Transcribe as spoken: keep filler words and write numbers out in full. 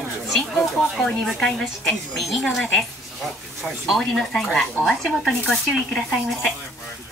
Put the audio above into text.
進行方向に向かいまして右側です。お降りの際はお足元にご注意くださいませ。